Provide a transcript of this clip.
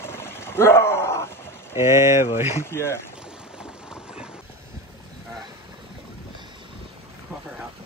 Yeah, boy. Yeah. Alright. Far out.